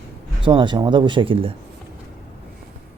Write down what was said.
Son aşamada bu şekilde.